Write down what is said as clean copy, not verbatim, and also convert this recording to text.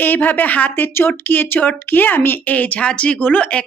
এইভাবে হাতে চটকিয়ে চটকিয়ে আমি এই ঝাঁঝরিগুলো।